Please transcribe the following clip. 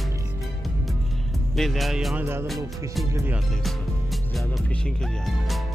नहीं, यहाँ ज़्यादा लोग फिशिंग के लिए आते हैं, इस तरह ज़्यादा फिशिंग के लिए आते हैं।